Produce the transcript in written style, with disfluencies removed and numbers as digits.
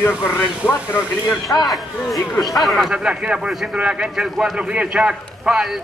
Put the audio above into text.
Corre el 4, Clear Chuck. Y cruzaron más atrás, queda por el centro de la cancha el 4, Clear Chuck.